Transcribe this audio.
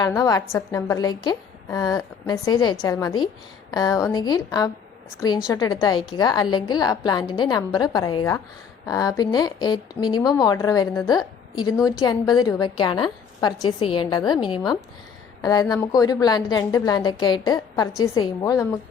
കാണുന്ന വാട്സപ്പ് നമ്പറിലേക്ക് മെസ്സേജ് അയച്ചാൽ മതി. ഒന്നുകിൽ ആ സ്ക്രീൻഷോട്ട് എടുത്ത് അയക്കുക, അല്ലെങ്കിൽ ആ പ്ലാന്റിന്റെ നമ്പർ പറയുക. പിന്നെ മിനിമം ഓർഡർ വരുന്നത് 250 രൂപയ്ക്കാണ് പർച്ചേസ് ചെയ്യേണ്ടത് മിനിമം. അതായത് നമുക്ക് ഒരു പ്ലാന്റ് രണ്ട് പ്ലാന്റൊക്കെ ആയിട്ട് പർച്ചേസ് ചെയ്യുമ്പോൾ നമുക്ക്.